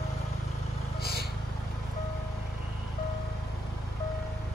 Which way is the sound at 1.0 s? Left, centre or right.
Left.